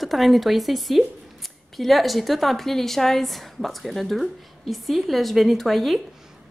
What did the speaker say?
Tout en train de nettoyer ça ici. Puis là, j'ai tout empilé les chaises. Bon, en tout cas, il y en a deux. Ici, là, je vais nettoyer.